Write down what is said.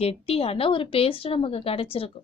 கெட்டியான ஒரு பேஸ்ட் நமக்கு கிடைச்சிருக்கும்.